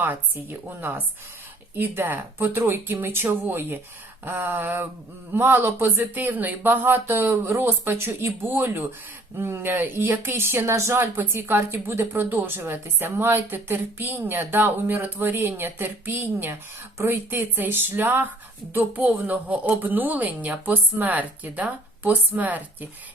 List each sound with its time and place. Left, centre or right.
0.0 s speech: right